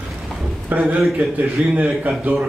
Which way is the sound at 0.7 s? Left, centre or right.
Right.